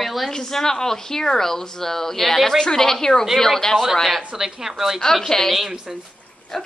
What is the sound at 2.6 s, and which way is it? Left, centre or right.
Speech, centre.